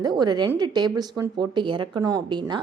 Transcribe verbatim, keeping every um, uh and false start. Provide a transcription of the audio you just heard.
ஒரு ரெண்டு table spoon போட்டு இறக்கணும் அப்படின்னா.